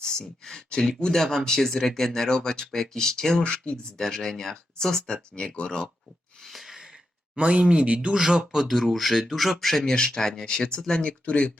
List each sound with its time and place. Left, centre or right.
0.0 s speech: centre
6.4 s a sound: centre
7.3 s speech: right
8.2 s speech: centre; by 11.5 s left